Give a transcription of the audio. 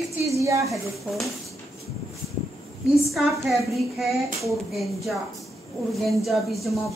एक चीज यह है, देखो इसका फैब्रिक है ऑर्गेंजा, ऑर्गेंजा भी जमा।